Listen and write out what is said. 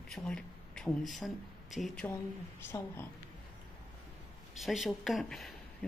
再重新自己裝修下。洗手間。